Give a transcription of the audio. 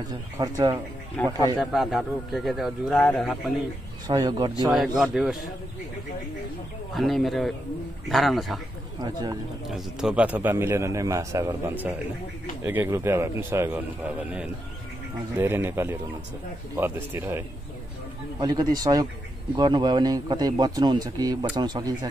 खर्च खर्च पातहरू के के जुराएर पनि सहयोग गरिदियोस् भन्ने मेरो धारणा छ। हजुर हजुर। हजुर, थोपा थोपा मिलेर नै महासागर बन्छ होइन। एक एक रुपियाँ भए पनि सहयोग गर्नुभयो भने होइन, धेरै नेपालीहरू हुनुहुन्छ परदेशतिर है। अलिकति सहयोग गर्नुभयो भने कतै बच्नुहुन्छ कि, बचाउन सकिन्छ।